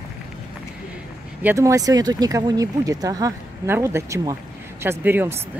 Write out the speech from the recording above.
Я думала, сегодня тут никого не будет. Ага, народа тьма. Сейчас берем.